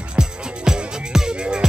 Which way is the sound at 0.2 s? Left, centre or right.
Centre.